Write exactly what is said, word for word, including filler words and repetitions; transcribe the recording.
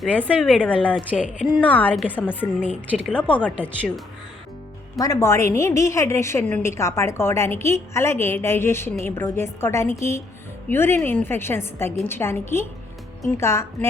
వేసవి వేడి వల్ల వచ్చే ఎన్నో ఆరోగ్య సమస్యల్ని చిటికలో పోగొట్టచ్చు. మన బాడీని డీహైడ్రేషన్ నుండి కాపాడుకోవడానికి, అలాగే డైజెషన్ని ఇంప్రూవ్ చేసుకోవడానికి, యూరిన్ ఇన్ఫెక్షన్స్ తగ్గించడానికి, ఇంకా.